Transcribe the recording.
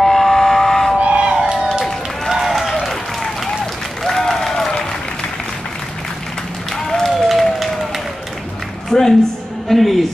Friends, enemies.